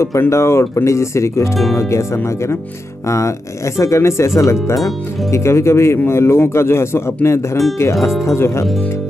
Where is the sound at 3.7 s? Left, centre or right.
Left.